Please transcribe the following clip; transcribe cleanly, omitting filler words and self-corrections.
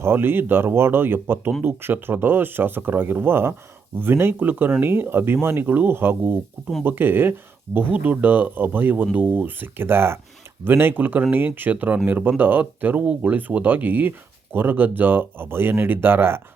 ಹಾಲಿ ಧಾರವಾಡ 71 ಕ್ಷೇತ್ರದ ಶಾಸಕರಾಗಿರುವ ವಿನಯ್ ಕುಲಕರ್ಣಿ ಅಭಿಮಾನಿಗಳು ಹಾಗೂ ಕುಟುಂಬಕ್ಕೆ ಬಹುದೊಡ್ಡ ಅಭಯವೊಂದು ಸಿಕ್ಕಿದೆ. ವಿನಯ್ ಕುಲಕರ್ಣಿ ಕ್ಷೇತ್ರ ನಿರ್ಬಂಧ ತೆರವುಗೊಳಿಸುವುದಾಗಿ ಕೊರಗಜ್ಜ ಅಭಯ ನೀಡಿದ್ದಾರೆ.